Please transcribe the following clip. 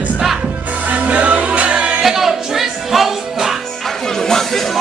Stop. They go Trish Hoes Box. I told you once.